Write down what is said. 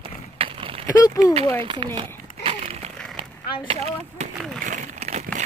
Poo-poo words in it. I'm so afraid.